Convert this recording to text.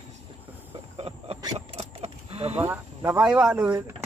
Dapat iwak lu.